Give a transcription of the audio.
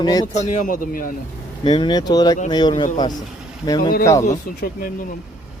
Arabamı tanıyamadım yani. Memnuniyet olarak ne yorum yaparsın? Memnun Allah razı kaldım. olsun, çok memnunum.